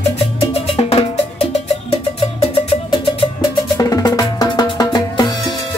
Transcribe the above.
(no speech)